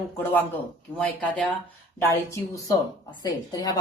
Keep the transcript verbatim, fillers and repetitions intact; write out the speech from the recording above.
उकड वांग किंवा एखाद्या डाळीची उसळ असेल तर ह्या.